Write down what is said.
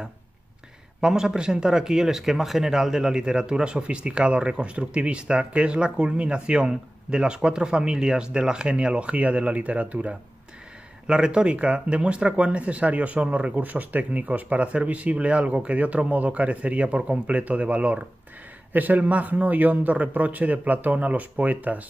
Vamos a presentar aquí el esquema general de la literatura sofisticada o reconstructivista, que es la culminación de las cuatro familias de la genealogía de la literatura. La retórica demuestra cuán necesarios son los recursos técnicos para hacer visible algo que de otro modo carecería por completo de valor. Es el magno y hondo reproche de Platón a los poetas.